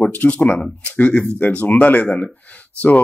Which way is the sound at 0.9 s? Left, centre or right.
Left.